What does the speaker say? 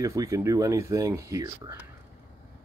If we can do anything here.